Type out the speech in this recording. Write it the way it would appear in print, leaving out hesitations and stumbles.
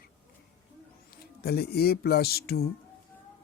তাহলে এ plus two.